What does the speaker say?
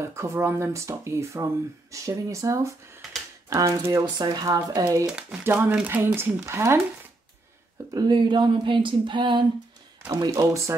A cover on them to stop you from shivving yourself. And we also have a diamond painting pen, a blue diamond painting pen. And we also